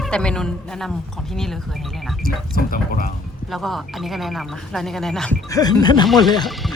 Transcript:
แต่เมนูแนะนำของที่นี่เลยคืออันนี้เลยนะ ส้มตำโบราณ แล้วก็อันนี้ก็แนะนำนะแล้วอันนี้ก็แนะนำ แนะนำหมดเลยอะ